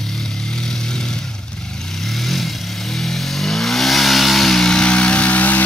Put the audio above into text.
(no speech)